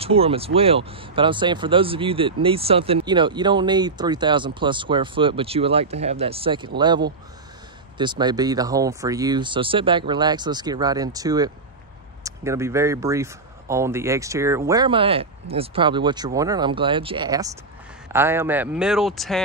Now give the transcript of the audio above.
Tour them as well. But I'm saying for those of you that need something, you know, you don't need 3,000 plus square foot, but you would like to have that second level, this may be the home for you. So sit back, relax, let's get right into it. I'm gonna be very brief on the exterior. Where am I at is probably what you're wondering. I'm glad you asked. I am at Middletown.